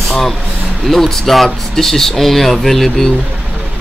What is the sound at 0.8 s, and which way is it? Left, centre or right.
Speech, centre.